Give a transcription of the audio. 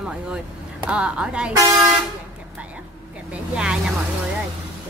Mọi người, ở đây dạng kẹp bẻ dài nè mọi người ơi.